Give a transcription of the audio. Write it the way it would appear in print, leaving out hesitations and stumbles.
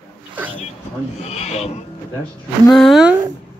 Ne?